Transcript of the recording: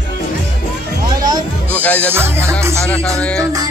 तो गाइस अभी खाना खा रहे हैं।